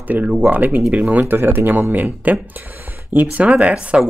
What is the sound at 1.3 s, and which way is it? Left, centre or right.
A man's voice, right.